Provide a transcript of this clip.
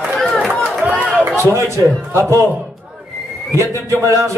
Słuchajcie, a po jednym dniu melanżu.